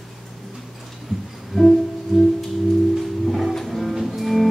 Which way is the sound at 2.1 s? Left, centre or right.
Centre.